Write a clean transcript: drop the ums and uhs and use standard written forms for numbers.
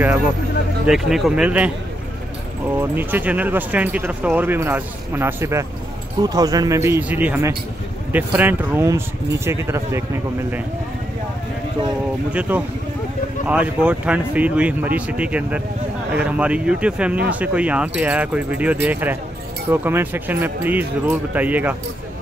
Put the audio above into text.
है वो देखने को मिल रहे हैं। और नीचे general bus stand की तरफ तो और भी मुनासिब है, 2000 में भी इजीली हमें डिफरेंट रूम्स नीचे की तरफ देखने को मिल रहे हैं। तो मुझे तो आज बहुत ठंड फील हुई मरी सिटी के अंदर। अगर हमारी यूट्यूब फैमिली में से कोई यहाँ पे आया, कोई वीडियो देख रहा है तो कमेंट सेक्शन में प्लीज़ ज़रूर बताइएगा।